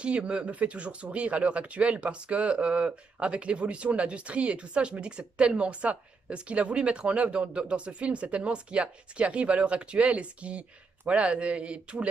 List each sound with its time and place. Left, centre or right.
0.0 s a man's voice: right